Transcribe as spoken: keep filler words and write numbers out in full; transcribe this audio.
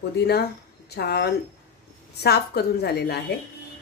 पुदिना छान साफ करून झालेला आहे.